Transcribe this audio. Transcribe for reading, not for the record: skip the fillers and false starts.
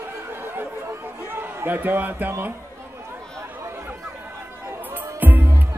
That you want, Tamo?